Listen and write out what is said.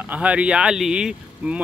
हरियाली।